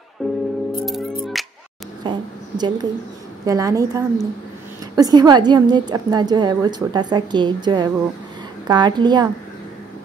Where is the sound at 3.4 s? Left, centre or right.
Centre.